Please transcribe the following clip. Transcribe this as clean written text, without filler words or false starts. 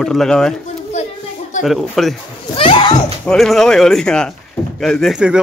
Motor लगा हुआ है पर ऊपर होली मनाओ भाई, होली। हाँ गाइस देख सकते हो।